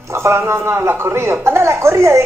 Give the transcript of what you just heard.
No, para, no, las corridas. Andá a las corridas de